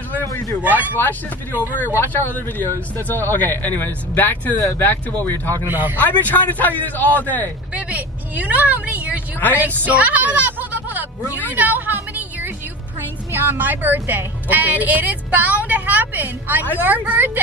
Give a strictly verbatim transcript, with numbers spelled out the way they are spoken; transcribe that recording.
Literally what you do. Watch, watch this video over. Watch our other videos. That's all. Okay. Anyways, back to the back to what we were talking about. I've been trying to tell you this all day. Baby, you know how many years you pranked me? So oh, hold up, hold up, hold up. You We're leaving. know how many years you've pranked me on my birthday, Okay. And it is bound to happen on I your birthday.